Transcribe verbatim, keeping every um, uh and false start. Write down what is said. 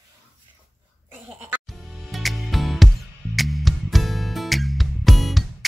(no speech)